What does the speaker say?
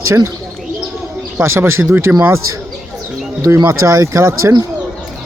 পাশাপাশি দুইটি মাছ দুই মাচায় খেলাচ্ছেন।